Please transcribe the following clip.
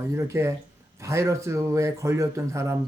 이렇게 바이러스에 걸렸던 사람.